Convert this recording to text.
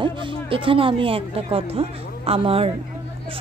এখানে আমি একটা কথা আমার।